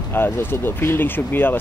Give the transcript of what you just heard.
So the fielding should be our